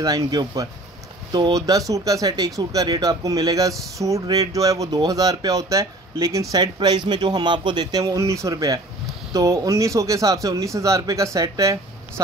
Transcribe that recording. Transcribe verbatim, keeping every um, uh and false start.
Design के ऊपर। तो दस सूट का सेट, एक सूट का रेट आपको मिलेगा। सूट रेट जो है वो दो हज़ार रुपया होता है, लेकिन सेट प्राइस में जो हम आपको देते हैं वो उन्नीस सौ रुपये है। तो उन्नीस सौ के हिसाब से उन्नीस हज़ार रुपये का सेट है।